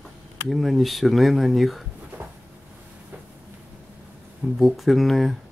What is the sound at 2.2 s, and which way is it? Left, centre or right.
Cupboard open or close, right.